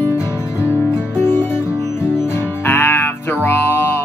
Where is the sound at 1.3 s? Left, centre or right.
Left.